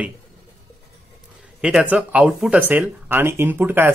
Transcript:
हे त्याचं आउटपुट असेल आणि इनपुट काय?